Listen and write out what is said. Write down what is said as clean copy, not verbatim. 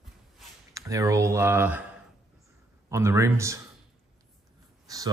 They're all on the rims. So.